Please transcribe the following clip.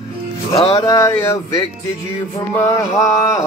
Thought I evicted you from my heart.